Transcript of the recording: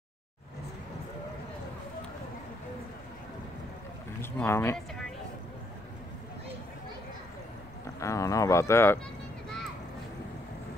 There's Mommy. I don't know about that.